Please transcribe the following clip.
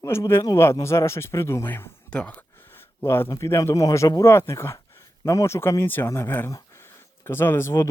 Воно ж буде, ну ладно, зараз щось придумаємо. Так. Ладно, підемо до мого жабуратника. Намочу камінця, напевно. Казали, з воду.